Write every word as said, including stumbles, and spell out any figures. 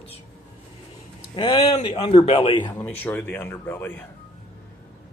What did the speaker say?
And the underbelly. Let me show you the underbelly.